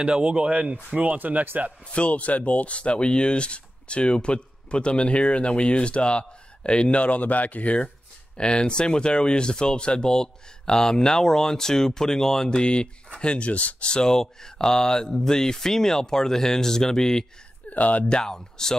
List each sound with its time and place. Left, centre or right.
0.0 s speech: right
1.9 s speech: left
17.6 s speech: left
18.1 s speech: centre